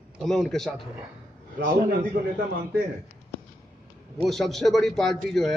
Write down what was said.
तो मैं उनके साथ होऊंगा। राहुल गांधी को नेता मानते हैं? वो सबसे बड़ी पार्टी जो है।